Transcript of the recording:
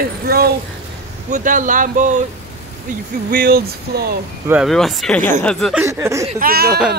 Bro, with that Lambo wheels flow. Bro, everyone's staring at us.